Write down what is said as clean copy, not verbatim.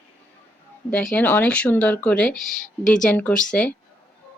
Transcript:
দেখেন অনেক সুন্দর করে ডিজাইন করছে।